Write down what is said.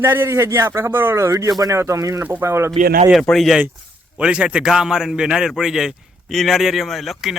નારિયેળી છે જ્યાં આપણે ખબર ઓલો વિડીયો બનાવ્યો તો એમના પપ્પા ઓલો બે નારિયેળ પડી જાય, ઓલી સાઈડથી ઘા મારે ને બે નારિયેળ પડી જાય. એ નારિયેળી અમારે લકી.